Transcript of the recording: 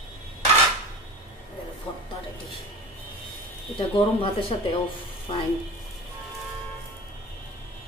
ভর্তা রেডি। এটা গরম ভাতের সাথে ও ফাইন।